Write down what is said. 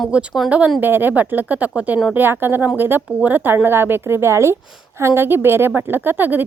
ಮುಗುಚ್ಕೊಂಡು ಒಂದು ಬೇರೆ ಬಟ್ಲಕ್ಕೆ ತಕ್ಕೋತೇನೆ ನೋಡಿರಿ. ಯಾಕಂದ್ರೆ ನಮ್ಗೆ ಇದು ಪೂರ ತಣ್ಣಗಾಗ್ಬೇಕು ರೀ ಬ್ಯಾಳಿ. ಹಾಗಾಗಿ ಬೇರೆ ಬಟ್ಲಕ್ಕೆ ತೆಗೆದು.